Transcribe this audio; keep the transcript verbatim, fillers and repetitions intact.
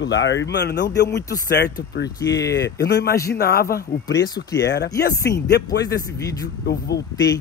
E, mano, não deu muito certo, porque eu não imaginava o preço que era. E assim, depois desse vídeo, eu voltei.